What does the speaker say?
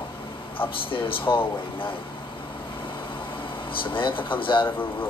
Upstairs hallway, night. Samantha comes out of her room.